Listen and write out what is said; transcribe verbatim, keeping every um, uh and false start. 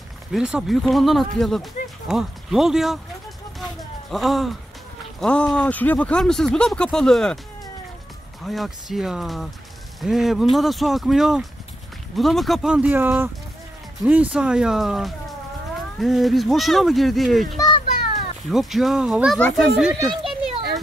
Melisa büyük olandan atlayalım. Aa, ne oldu ya? Aa, aa, şuraya bakar mısınız? Bu da mı kapalı? Hay aksi ya. Ee, bunda da su akmıyor. Bu da mı kapandı ya? Nisa ya. Ee, biz boşuna mı girdik? Baba. Yok ya, havuz zaten büyük de.